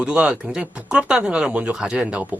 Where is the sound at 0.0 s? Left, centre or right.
Centre.